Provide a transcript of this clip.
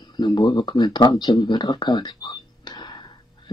នឹងមួយបើគ្មានធម៌ចិញ្ចឹមជីវិតអត់កើតទេបង។